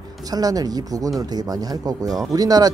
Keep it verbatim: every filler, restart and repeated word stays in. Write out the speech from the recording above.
산란을 이 부근으로 되게 많이 할 거고요. 우리나라.